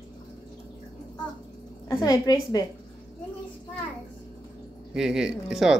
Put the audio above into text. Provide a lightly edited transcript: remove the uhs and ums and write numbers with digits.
Oh. Asa may praise be? Then is fast. Sige, sige. Isa.